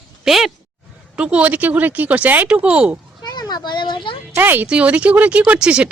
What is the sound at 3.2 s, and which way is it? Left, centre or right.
Speech, left.